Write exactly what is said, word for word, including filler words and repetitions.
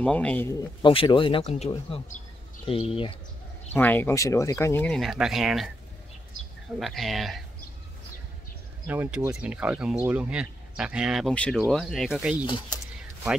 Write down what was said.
Món này bông so đũa thì nấu canh chua đúng không? Thì ngoài bông so đũa thì có những cái này nè, bạc hà nè, bạc hà nấu canh chua thì mình khỏi cần mua luôn ha. Bạc hà, bông so đũa, đây có cái gì? Quả.